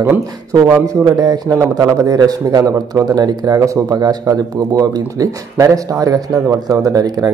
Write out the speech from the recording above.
So வம்சியோட டேரக்ஷனில் நம்ம தளபதி ரஷ்மிகா அந்த படத்தில் வந்து நடிக்கிறாங்க. ஸோ பிரகாஷ் ராஜ், பிரபு அப்படின்னு சொல்லி நிறைய ஸ்டார் காஸ்ட்ல அந்த படத்தில் வந்து நடிக்கிறாங்க.